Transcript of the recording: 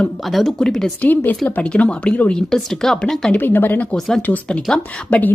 அதாவது குறிப்பிட்ட ஸ்ட்ரீம் பேஸில் படிக்கணும் அப்படிங்கிற ஒரு இன்ட்ரெஸ்ட் இருக்குது அப்படின்னா கண்டிப்பாக இந்த மாதிரியான கோர்ஸ்லாம் சூஸ் பண்ணிக்கலாம். பட்.